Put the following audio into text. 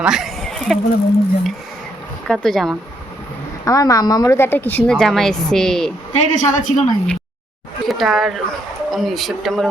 কত জামা। আমার মামারও তো একটা কি সুন্দর জামা এসছে। এটা সাদা ছিল না। এটার 19 সেপ্টেম্বর।